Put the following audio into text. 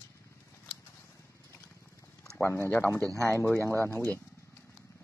Hoành dao động chừng 20 ăn lên không quý vị.